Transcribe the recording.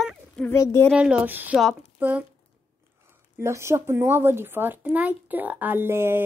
Vedere lo shop nuovo di Fortnite alle.